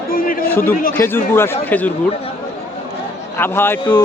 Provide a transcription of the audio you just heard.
শুধু খেজুর গুড় আর খেজুর গুড়। আবহাওয়া একটু।